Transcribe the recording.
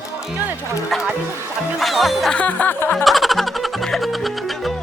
작년에 저거 많이 작년에.